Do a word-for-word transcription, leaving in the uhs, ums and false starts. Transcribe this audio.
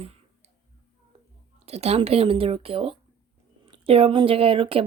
자, 다음 팩을 만들어 볼게요. 여러분, 제가 이렇게.